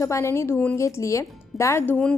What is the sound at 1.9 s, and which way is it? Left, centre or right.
Speech, centre.